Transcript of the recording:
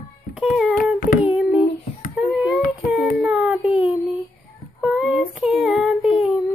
Can't be me. I really cannot be me. Boys can't be me.